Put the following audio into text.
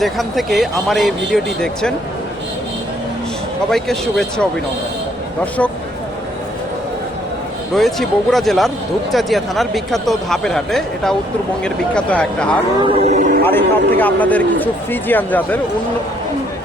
যেখান থেকে আমার এই ভিডিওটি দেখছেন সবাইকে শুভেচ্ছা অভিনন্দন। দর্শক, রয়েছি বগুড়া জেলার দুপচাঁচিয়া থানার বিখ্যাত ধাপের হাটে। এটা উত্তরবঙ্গের বিখ্যাত একটা হাট। আর এই হাট থেকে আপনাদের কিছু ফ্রিজিয়ান জাতের।